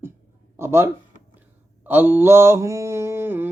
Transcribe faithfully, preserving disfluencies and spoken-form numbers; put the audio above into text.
আবার আল্লাহুম্মা।